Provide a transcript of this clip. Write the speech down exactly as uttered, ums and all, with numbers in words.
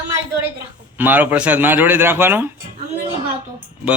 તમારી જોડે જ રાખો. મારો પ્રસાદ મારા જોડે જ રાખવાનો. અમને નહીં ભાવતો.